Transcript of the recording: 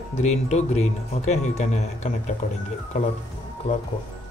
Green to green. Okay, you can connect accordingly, color code.